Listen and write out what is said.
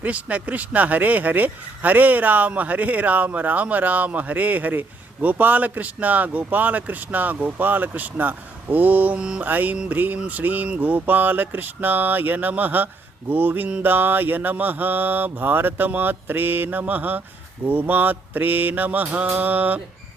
కృష్ణ కృష్ణ హరే హరే, హరే రామ హరే రామ రామ రామ హరే హరే. గోపాలకృష్ణ గోపాలకృష్ణ గోపాలకృష్ణ. ఓం ఐం హ్రీం శ్రీం గోపాలకృష్ణాయ నమః. గోవిందాయ నమః. భారతమాత్రే నమః. గోమాత్రే నమః.